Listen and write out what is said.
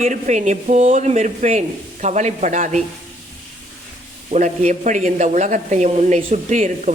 இருப்பேன், எப்போதும் இருப்பேன், கவலைப்படாதே. உனக்கு எப்படி இந்த உலகத்தையும் உன்னை சுற்றி இருக்கும்.